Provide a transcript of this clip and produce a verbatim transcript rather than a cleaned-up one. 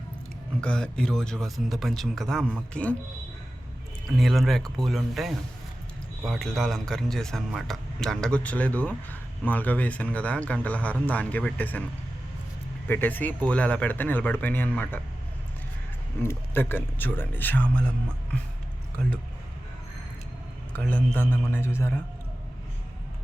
ఇంకా ఈరోజు వసంత పంచమి కదా, అమ్మకి నీలం రేఖ పూలు ఉంటే వాటితో అలంకరణ చేశాను అనమాట. దండ గుచ్చలేదు, మామూలుగా వేసాను కదా గంటల హారం, దానికే పెట్టేశాను. పెట్టేసి పూలు ఎలా పెడితే నిలబడిపోయినాయి అనమాట. దగ్గర చూడండి శ్యామలమ్మ కళ్ళు కళ్ళు ఎంత అందంగా ఉన్నాయి చూసారా.